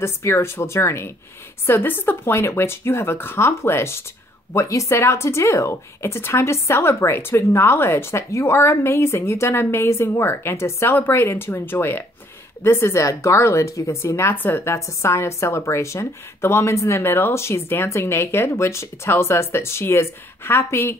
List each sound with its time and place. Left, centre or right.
0.0 s speech: left